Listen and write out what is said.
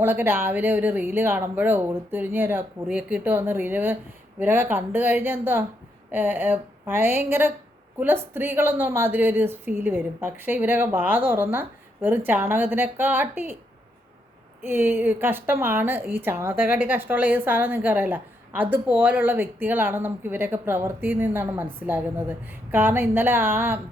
നമ്മളൊക്കെ രാവിലെ ഒരു റീല് കാണുമ്പോഴോ ഉടുത്തൊരുങ്ങി ഒരു കുറിയൊക്കെ ഇട്ട് വന്ന് റീല് ഇവരൊക്കെ കണ്ടു കഴിഞ്ഞാൽ എന്താ ഭയങ്കര കുലസ്ത്രീകളെന്ന മാതിരി ഒരു ഫീല് വരും. പക്ഷേ ഇവരൊക്കെ വാ തുറന്നാൽ വെറും ചാണകത്തിനെക്കാട്ടി ഈ കഷ്ടമാണ്. ഈ ചാണകത്തെക്കാട്ടി കഷ്ടമുള്ള ഏത് സാധനം നിങ്ങൾക്കറിയാലോ, അതുപോലുള്ള വ്യക്തികളാണ് നമുക്ക് ഇവരൊക്കെ പ്രവൃത്തിയിൽ നിന്നാണ് മനസ്സിലാകുന്നത്. കാരണം ഇന്നലെ ആ